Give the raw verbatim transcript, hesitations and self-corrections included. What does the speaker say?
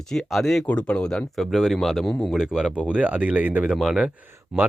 அதே கொடுப்பனவு தான் பிப்ரவரி மாதமும் உங்களுக்கு வரப்போகுது. அதில் எந்த விதமான.